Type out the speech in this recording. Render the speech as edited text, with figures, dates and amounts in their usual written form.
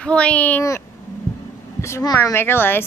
Playing Super Mario Maker Live.